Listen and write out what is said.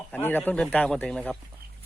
อันนี้เราเพิ่งเดินทางมาถึงนะครับ